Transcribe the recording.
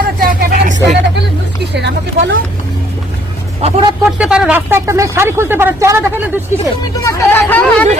আমাকে বলো, অপরাধ করতে পারো, রাস্তায় একটা মেয়ে শাড়ি খুলতে পারো, চেহারা দেখালে দোষ কিসের?